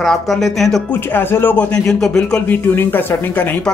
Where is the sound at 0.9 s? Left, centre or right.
Left.